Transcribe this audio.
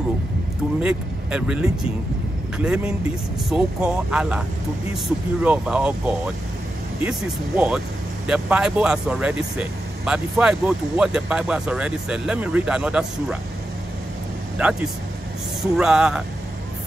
To make a religion claiming this so-called Allah to be superior over all God. This is what the Bible has already said. But before I go to what the Bible has already said, let me read another surah. That is Surah.